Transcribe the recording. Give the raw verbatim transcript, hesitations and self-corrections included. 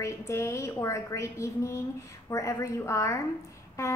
Great day or a great evening wherever you are.